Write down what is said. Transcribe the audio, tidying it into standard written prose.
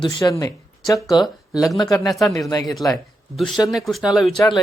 दुष्यंतने चक्क लग्न करण्याचा निर्णय घेतलाय. दुष्यंतने कृष्णाला विचारलंय.